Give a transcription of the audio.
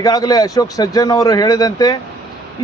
ಈಗಾಗಲೇ ಅಶೋಕ್ ಸಜ್ಜನ್ ಅವರು ಹೇಳಿದಂತೆ.